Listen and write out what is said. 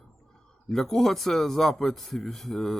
Для кого це запит?